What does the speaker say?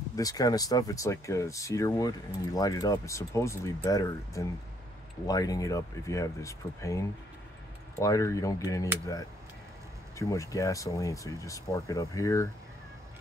This kind of stuff, it's like cedar wood, and you light it up. It's supposedly better than lighting it up if you have this propane lighter. You don't get any of that too much gasoline, so you just spark it up here.